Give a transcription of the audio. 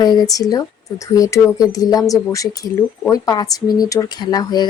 হয়ে গেছিলো, তো ধুয়ে টুয়ে ওকে দিলাম যে বসে খেলুক। ওই 5 মিনিট ওর খেলা হয়ে।